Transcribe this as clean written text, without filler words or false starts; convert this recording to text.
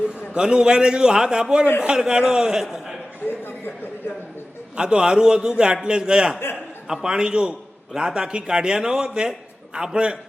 કનુભાઈને કીધું હાથ આપો ને, બહાર કાઢો હવે. આ તો સારું હતું કે આટલે જ ગયા. આ પાણી જો રાત આખી કાઢ્યા ન હોત ને આપણે.